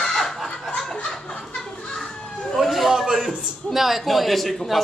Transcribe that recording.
Onde lava isso? Não, é com ele. Não, deixa aí que eu Não.